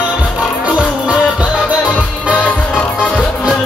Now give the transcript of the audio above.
तूने बदली नजर।